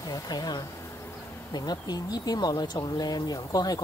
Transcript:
我睇下另一邊，呢邊望落仲靚，陽光喺。